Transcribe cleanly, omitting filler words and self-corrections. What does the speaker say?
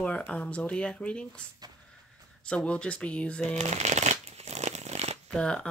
For zodiac readings. So we'll just be using the